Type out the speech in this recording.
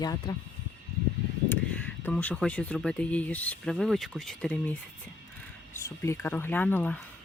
Педіатра. Тому що хочу зробити їй ж прививочку в 4 місяці, щоб лікар оглянула.